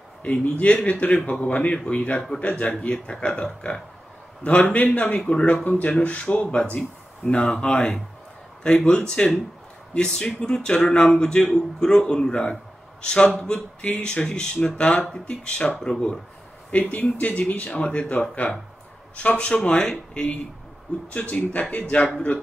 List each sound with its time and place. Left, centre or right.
0.2 s speech: left
16.7 s speech: left; by 20.3 s centre
21.1 s speech: left